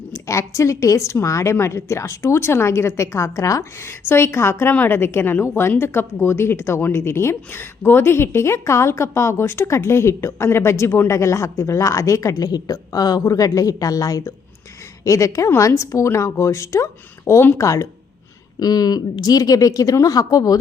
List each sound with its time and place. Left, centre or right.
0.1 s a woman's voice: left
18.6 s a woman's voice: left